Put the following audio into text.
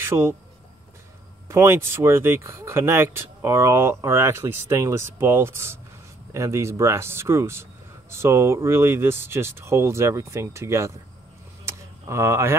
Actual points where they connect are actually stainless bolts and these brass screws. So really this just holds everything together. I